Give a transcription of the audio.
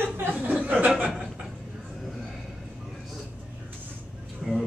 Yes.